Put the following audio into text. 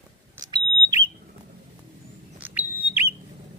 (no speech)